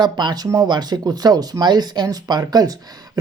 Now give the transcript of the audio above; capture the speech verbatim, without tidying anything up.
પાંચમો વાર્ષિક ઉત્સવ smiles and sparkles.